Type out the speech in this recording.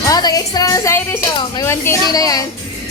Oh, nag-extra na si Irish, oh. May 1 KD na yan.